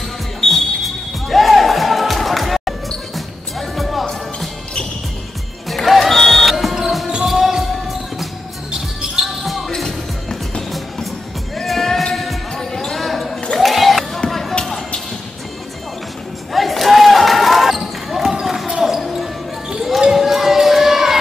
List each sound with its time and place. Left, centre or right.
0.4 s music: centre
5.7 s music: centre
6.5 s music: centre
7.2 s basketball bounce: centre
9.2 s basketball bounce: centre
11.5 s basketball bounce: centre
12.9 s basketball bounce: centre
13.6 s a sound: centre
16.5 s basketball bounce: centre
18.9 s basketball bounce: centre
20.1 s crowd: centre